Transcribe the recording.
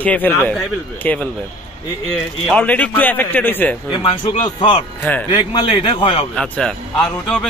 খেয়ে ফেলবে, খেয়ে ফেলবে। অলরেডি একটু এফেক্টেড হইছে। এই মাংসগুলো সফট, হ্যাঁ, ব্রেক মারলে এটা ক্ষয় হবে। আচ্ছা, আর ওটা হবে।